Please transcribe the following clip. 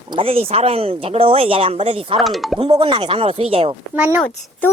બધેથી સારો એમ ઝઘડો હોય જ્યારે આમ બધેથી સારો આમ ધુંબો કોણ નાખે, સામે વાળો સુઈ જાય એવો? મનોજ, તું.